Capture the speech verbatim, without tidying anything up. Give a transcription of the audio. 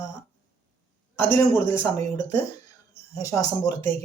അതിലും കൂടുതൽ സമയമെടുത്ത് ശ്വാസം പുറത്തേക്ക്.